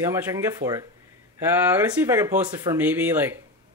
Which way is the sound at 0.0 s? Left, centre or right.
Centre.